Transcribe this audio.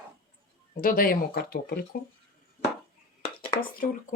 Додаємо картопельку в кастрюльку.